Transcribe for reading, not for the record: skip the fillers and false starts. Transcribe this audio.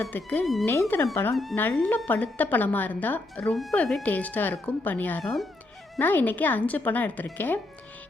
நேந்திரம் பழம் நல்ல பழுத்த பழமாக இருந்தால் ரொம்பவே டேஸ்ட்டாக இருக்கும் பணியாரம். நான் இன்றைக்கி 5 பழம் எடுத்திருக்கேன்.